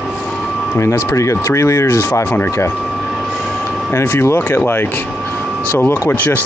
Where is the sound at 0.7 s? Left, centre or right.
Left.